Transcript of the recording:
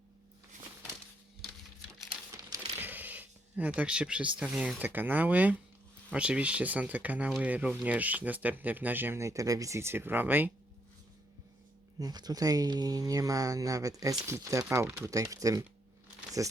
A tak się przedstawiają te kanały. Oczywiście są te kanały również dostępne w naziemnej telewizji cyfrowej. Tutaj nie ma nawet Eski TV tutaj w tym.